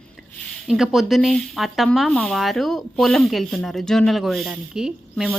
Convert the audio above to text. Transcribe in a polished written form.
ఇంకా పొద్దున్నే అత్తమ్మ మా వారు పొలంకి వెళ్తున్నారు జొన్నలు కోయడానికి. మేము.